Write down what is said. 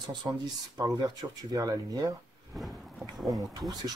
170 par l'ouverture Tu verras la lumière. En trouvant mon tout ces